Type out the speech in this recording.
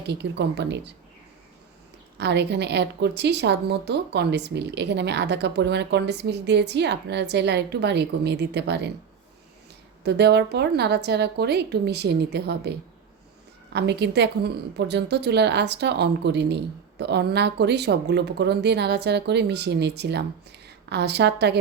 কিকিউর কোম্পানির। আর এখানে অ্যাড করছি স্বাদ মতো কনডেন্স মিল্ক। এখানে আমি আধা কাপ পরিমাণে কনডেন্স মিল্ক দিয়েছি, আপনারা চাইলে আর একটু বাড়িয়ে কমিয়ে দিতে পারেন। তো দেওয়ার পর নাড়াচাড়া করে একটু মিশিয়ে নিতে হবে। আমি কিন্তু এখন পর্যন্ত চুলার আঁচটা অন করিনি, তো অন না করেই সবগুলো উপকরণ দিয়ে নাড়াচাড়া করে মিশিয়ে নিচ্ছিলাম। আর স্বাদটাকে